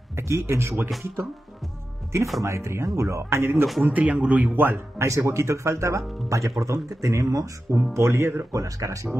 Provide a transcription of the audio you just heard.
Aquí en su huequecito tiene forma de triángulo. Añadiendo un triángulo igual a ese huequito que faltaba, vaya por donde tenemos un poliedro con las caras iguales.